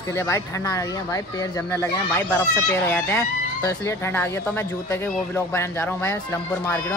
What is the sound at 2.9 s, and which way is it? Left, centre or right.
Speech, centre.